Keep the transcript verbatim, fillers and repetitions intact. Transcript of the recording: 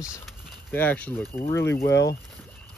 They actually look really well.